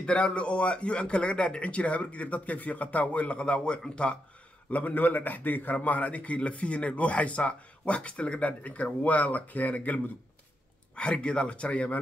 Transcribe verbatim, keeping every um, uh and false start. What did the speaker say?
Oo U N-ka laga dhaadhicin jiray Habargidir dadkay fiiqataa, way laqdaa, way cuntaa, laba niman la dhex degi kara maahan, adinkay lafihiinay dhuuxaysaa, wax kasta laga dhaadhicin kara waa la keena Galmudug, xarigeedaa la jarayaa.